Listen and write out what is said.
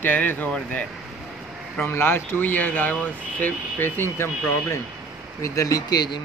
Terrace over there. From last 2 years I was facing some problem with the leakage in.